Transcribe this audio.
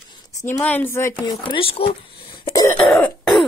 Снимаем заднюю крышку.